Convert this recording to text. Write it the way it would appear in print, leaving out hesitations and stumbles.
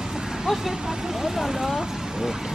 Moi, je vais pas. Oh là là.